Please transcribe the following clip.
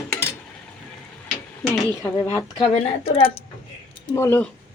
Maggi খাবে, ভাত খাবে না এত রাত, বলো।